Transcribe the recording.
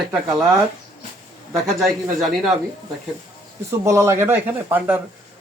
একটা কালার দেখা যায় কিনা জানি না আমি, দেখেন কিছু বলা লাগে না এখানে পান্ডার।